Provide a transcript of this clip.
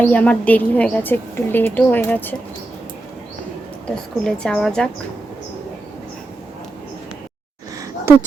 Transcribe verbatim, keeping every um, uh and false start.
আমার দেরি হয়ে গেছে, একটু লেটও হয়ে গেছে, তো স্কুলে যাওয়া যাক। তো।